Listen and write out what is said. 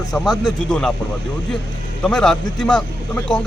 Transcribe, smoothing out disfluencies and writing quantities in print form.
સમાજને જુદો ના પડવા દેવો જોઈએ. તમે રાજનીતિમાં તમે કોંગ્રેસ.